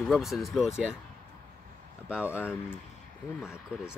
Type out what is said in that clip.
Robinson's laws, yeah? About, oh my god, is